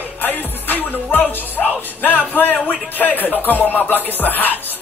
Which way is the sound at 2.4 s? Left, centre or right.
Left.